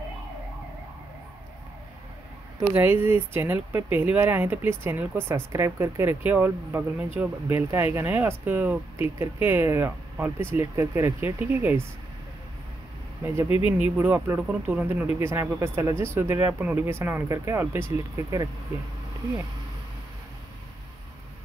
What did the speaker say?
तो गाइज़ इस चैनल पे पहली बार आए हैं तो प्लीज़ चैनल को सब्सक्राइब करके रखिए और बगल में जो बेल का आइकन है उसको क्लिक करके ऑल पे सिलेक्ट करके रखिए, ठीक है गाइज़। मैं जब भी new video upload करूँ तुरंत नोटिफिकेशन आपके पास चला जाए, सो that आपको नोटिफिकेशन ऑन करके ऑल पे सिलेक्ट करके रखिए, ठीक है।